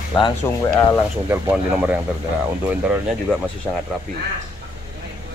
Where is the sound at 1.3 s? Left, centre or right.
Centre.